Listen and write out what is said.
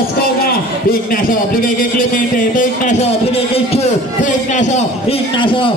Escoga, Ignacio, bigay kay Clemente, to Ignacio, bigay kay Chu, to Ignacio, Ignacio.